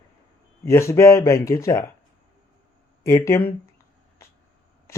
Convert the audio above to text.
SBI बँकेच्या ATM.